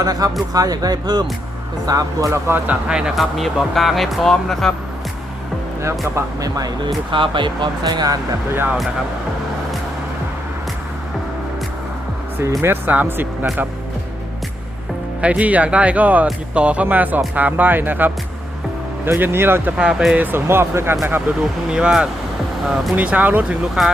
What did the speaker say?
นะครับ ลูกค้าอยากได้เพิ่มเป็น3ตัวเราก็จัดให้นะครับ มีเบาะกลางให้พร้อมนะครับ กระบะใหม่ๆเลยลูกค้าไปพร้อมใช้งานแบบยาวๆนะครับ4เมตร30นะครับ ใครที่อยากได้ก็ติดต่อเข้ามาสอบถามได้นะครับ เดี๋ยวเย็นนี้เราจะพาไปส่งมอบด้วยกันนะครับเดี๋ยวดูพรุ่งนี้ว่า พรุ่งนี้เช้ารถถึงลูกค้า